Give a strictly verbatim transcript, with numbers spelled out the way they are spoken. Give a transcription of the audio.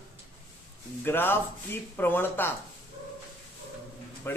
Graph की प्रवणता।